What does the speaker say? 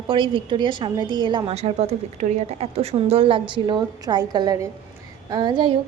তারপরে এই ভিক্টোরিয়ার সামনে দিয়ে এলাম, আসার পথে ভিক্টোরিয়াটা এত সুন্দর লাগছিল ট্রাই কালারে। যাই হোক।